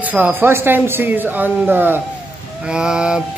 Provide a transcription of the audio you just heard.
First time she is on the.